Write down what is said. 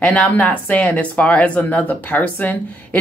And I'm not saying as far as another person.